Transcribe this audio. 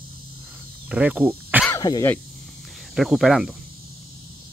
Recuperando.